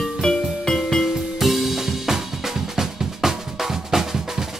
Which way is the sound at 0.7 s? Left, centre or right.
Centre.